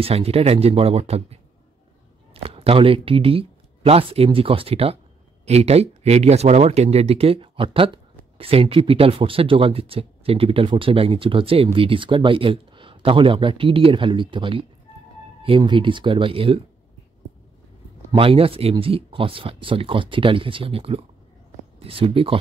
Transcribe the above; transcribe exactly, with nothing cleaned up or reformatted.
Sine theta tangent বরাবর থাকবে। তাহলে T D plus M G cos theta, এইটাই রেডিয়াস বরাবর কেন্দ্রের দিকে, অর্থাৎ সেন্ট্রিপিটাল ফোর্সের যোগান দিচ্ছে। সেন্ট্রিপিটাল ফোর্সের ম্যাগনিটিউড হচ্ছে M V D square by L. তাহলে আমরা টিডি এর ভ্যালু লিখতে পারি M V D square by L minus M G cos phi, sorry, cos theta লিখেছি আমি এগুলো, this will be cos.